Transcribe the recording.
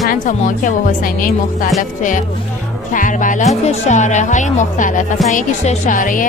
چند تا موکب و حسینیه مختلف توی کربلا، توی شارع‌های مختلف، مثلا یکیش توی شارع.